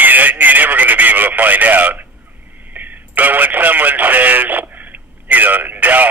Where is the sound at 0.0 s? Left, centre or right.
Right.